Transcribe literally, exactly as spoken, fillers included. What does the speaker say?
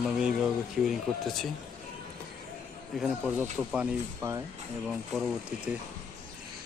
আমি এইভাবে কিউরিং করতেছি। এখানে পর্যাপ্ত পানি পায় এবং পরবর্তীতে।